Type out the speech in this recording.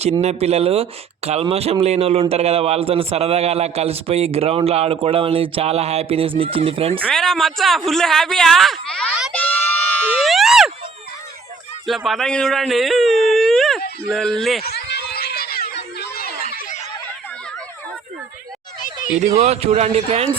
చిన్న పిల్లలు కల్మషం లేని వాళ్ళు ఉంటారు కదా, వాళ్ళతో సరదాగా అలా కలిసిపోయి గ్రౌండ్లో ఆడుకోవడం అనేది చాలా హ్యాపీనెస్ ఇచ్చింది ఫ్రెండ్స్. మేరా మచ్చా ఫుల్ హ్యాపీయా? ఇలా పతంగి చూడండి లొల్లి. ఇదిగో చూడండి ఫ్రెండ్స్.